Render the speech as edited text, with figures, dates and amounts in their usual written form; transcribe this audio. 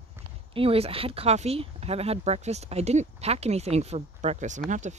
Anyways, I had coffee. I haven't had breakfast. I didn't pack anything for breakfast. I'm gonna have to